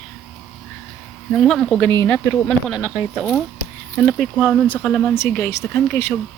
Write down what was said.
Nanguha man ko ganina pero man ko na nakita oh. Nanapay kuhanon sa kalamansi, guys. Daghan kay siya.